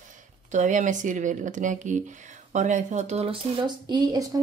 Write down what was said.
Todavía me sirve, lo tenía aquí organizado todos los hilos. Y es una